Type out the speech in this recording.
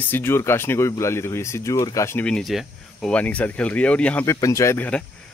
सिज्जू और काशनी को भी बुला लिया। देखो ये सिज्जू और काशनी भी नीचे है, वो वानी के साथ खेल रही है। और यहाँ पे पंचायत घर है।